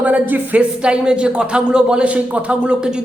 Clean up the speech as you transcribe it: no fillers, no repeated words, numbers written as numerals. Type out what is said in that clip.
Banerjee face টাইমে যে কথাগুলো বলে সেই কথাগুলোকে যদি